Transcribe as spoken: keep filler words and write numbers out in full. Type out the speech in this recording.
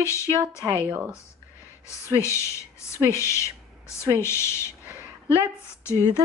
Swish your tails. Swish, swish, swish. Let's do the